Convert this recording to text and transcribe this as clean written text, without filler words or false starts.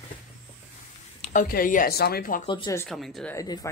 Okay, yeah, zombie apocalypse is coming today. I did find.